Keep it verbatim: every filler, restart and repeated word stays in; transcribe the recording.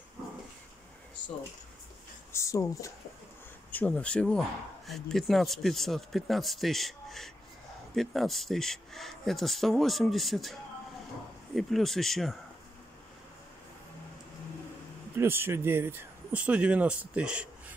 Sold. Sold. Что на всего? пятнадцать пятьсот. пятнадцать тысяч. пятнадцать тысяч. Это сто восемьдесят. И плюс еще. Плюс еще девять. Ну, сто девяносто тысяч.